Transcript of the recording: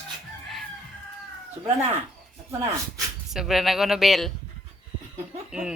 Sobra na. Sakto na. Sobra na ko nobel.